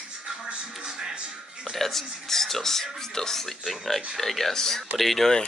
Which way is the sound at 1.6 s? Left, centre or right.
Centre.